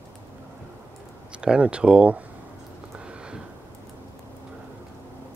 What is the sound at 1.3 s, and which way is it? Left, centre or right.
Speech, centre.